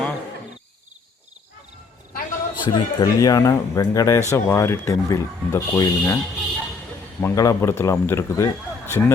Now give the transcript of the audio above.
ஸ்ரீ கல்யாண வெங்கடேச வாரி டெம்பிள் இந்த கோயிலுங்க மங்களாபுரத்தில் அமைஞ்சிருக்குது. சின்ன.